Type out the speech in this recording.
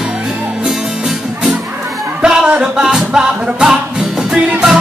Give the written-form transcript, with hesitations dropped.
Ba ba da ba ba ba da ba.